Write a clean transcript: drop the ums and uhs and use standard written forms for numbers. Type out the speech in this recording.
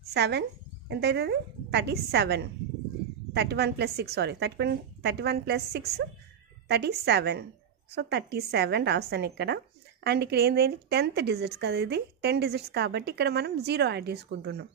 7 ఎంత అవుతుంది? 37. 31 plus 6, sorry, 31 plus 6 37. So 37 రాస్తాను ఇక్కడ. అండ్ ఇక్కడ ఏంటంటే 10th digits కదా, ఇది 10 డిజిట్స్ కాబట్టి ఇక్కడ మనం 0 యాడ్ చేసుకుంటున్నాం.